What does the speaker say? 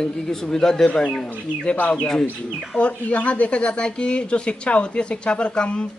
की सुविधा दे पाएंगे हम। दे पाओगे आप? जी जी। और यहाँ देखा जाता है कि जो शिक्षा होती है, शिक्षा पर कम।